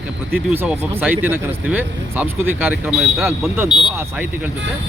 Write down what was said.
ಪ್ರತಿ ದಿವಸ ಒಬ್ಬೊಬ್ಬ ಸಾಹಿತಿನ ಕರೆಸ್ತೀವಿ. ಸಾಂಸ್ಕೃತಿಕ ಕಾರ್ಯಕ್ರಮ ಇರ್ತದೆ. ಅಲ್ಲಿ ಬಂದಂಥವ್ರು ಆ ಸಾಹಿತಿಗಳ ಜೊತೆ.